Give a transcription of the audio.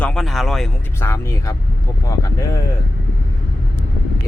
2563 นี่ครับ พบพ้อกันเด้อ